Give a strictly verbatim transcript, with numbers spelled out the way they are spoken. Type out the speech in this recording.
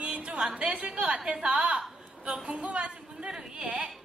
좀 안 되실 것 같아서 또 궁금하신 분들을 위해.